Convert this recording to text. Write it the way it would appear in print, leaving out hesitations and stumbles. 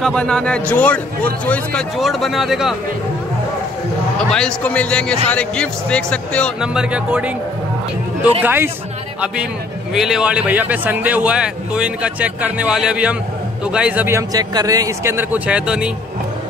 का बनाना है जोड़, और जो इसका जोड़ बना देगा तो भाई इसको मिल जाएंगे सारे गिफ्ट्स, देख सकते हो नंबर के अकॉर्डिंग। तो गाइस अभी मेले वाले भैया पे संदेह हुआ है तो इनका चेक करने वाले अभी हम। तो गाइस अभी हम चेक कर रहे हैं इसके अंदर कुछ है तो नहीं।